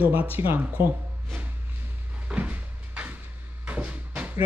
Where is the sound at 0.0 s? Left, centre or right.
Right.